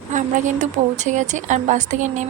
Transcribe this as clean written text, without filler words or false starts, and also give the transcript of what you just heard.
আমরা কিন্তু পৌঁছে গেছি আর বাস থেকে নেমে।